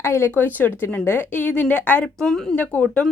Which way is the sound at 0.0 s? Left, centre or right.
Left.